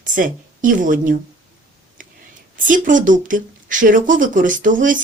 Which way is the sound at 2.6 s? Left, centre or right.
Right.